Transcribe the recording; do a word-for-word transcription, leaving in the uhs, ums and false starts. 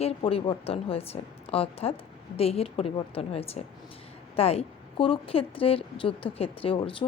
পরিবর্তন হয়েছে, অর্থাৎ দেহের পরিবর্তন হয়েছে। তাই কুরুক্ষেত্রের যুদ্ধক্ষেত্রে অর্জুন।